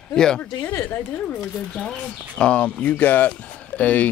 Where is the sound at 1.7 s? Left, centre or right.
Centre.